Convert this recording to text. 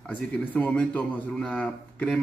Así que en este momento vamos a hacer una crema.